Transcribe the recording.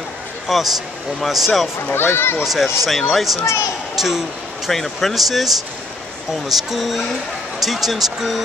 Us, or myself, and my wife, of course, has the same license to train apprentices, own a school, teach in school.